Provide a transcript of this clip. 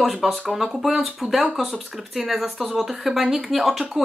Boską, no kupując pudełko subskrypcyjne za 100 zł chyba nikt nie oczekuje,